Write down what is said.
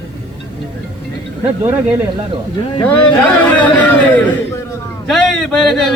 Sir, ಜೋರಾಗಿ ಹೇಳಿ ಎಲ್ಲರೂ. ಜೈ ಭೈರದೇವಿ.